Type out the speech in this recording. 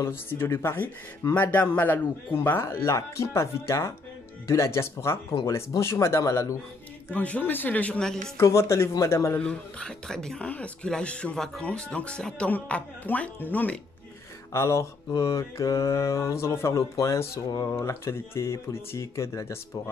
Dans le studio de Paris, Madame Malalou Kumba, la Kimpavita de la diaspora congolaise. Bonjour Madame Malalou. Bonjour monsieur le journaliste. Comment allez-vous Madame Malalou? Très très bien, parce que là je suis en vacances, donc ça tombe à point nommé. Alors, nous allons faire le point sur l'actualité politique de la diaspora.